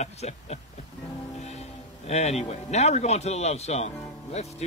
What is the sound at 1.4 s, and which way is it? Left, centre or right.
Speech, left.